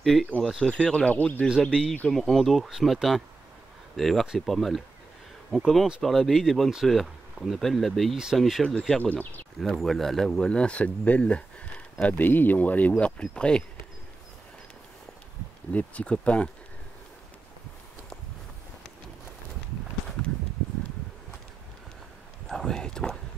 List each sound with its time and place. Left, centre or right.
0.0 s speech: centre
0.7 s speech: centre
1.6 s speech: centre; by 13.1 s left
13.2 s speech: centre
15.7 s speech: left
22.5 s a sound: centre